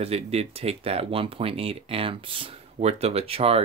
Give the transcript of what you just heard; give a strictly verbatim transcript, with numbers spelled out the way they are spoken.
It did take that one point eight amps worth of a charge.